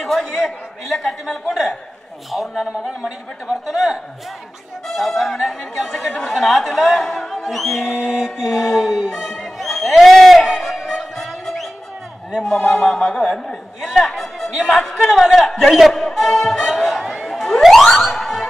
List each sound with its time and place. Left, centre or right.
0.0 s a man's voice: centre
2.3 s a man's voice: centre
7.9 s mantra: centre
8.5 s a man's voice: centre
10.4 s music: centre
12.4 s a man's voice: centre
13.0 s speech: centre
13.8 s a man's voice: centre